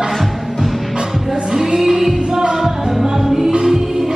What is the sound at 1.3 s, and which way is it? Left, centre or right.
Music, centre.